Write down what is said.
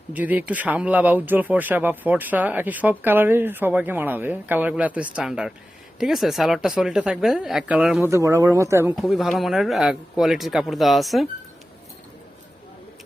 যদি একটু শ্যামলা বা উজ্জ্বল ফর্সা বা ফর্সা আর কি, সব কালারের সবাইকে মানাবে, কালারগুলো এত স্ট্যান্ডার্ড, ঠিক আছে। সালোয়ারটা সলিডে থাকবে এক কালারের মধ্যে বরাবরের মতো, এবং খুবই ভালো মানের কোয়ালিটির কাপড় দেওয়া আছে।